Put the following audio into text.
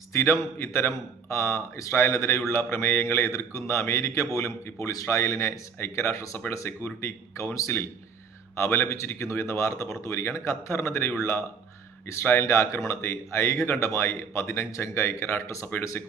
സ്ഥിരം ഇത്തരം ഇസ്രായേലിനെതിരെയുള്ള പ്രമേയങ്ങളെ എതിർക്കുന്ന അമേരിക്ക പോലും ഇപ്പോൾ ഇസ്രായേലിനെ ഐക്യരാഷ്ട്രസഭയുടെ സെക്യൂരിറ്റി കൗൺസിലിൽ അപലപിച്ചിരിക്കുന്നു എന്ന വാർത്ത പുറത്തു വരികയാണ്. ഖത്തറിനെതിരെയുള്ള ഇസ്രായേലിന്റെ ആക്രമണത്തെ ഐകകണ്ഠമായി 15 അംഗ ഐക്യരാഷ്ട്രസഭയുടെ